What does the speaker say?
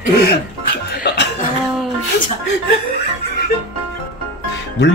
물.